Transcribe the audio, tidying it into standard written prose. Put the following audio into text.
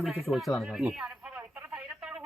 വിളിച്ച് ചോദിച്ചതാണ് സാർ.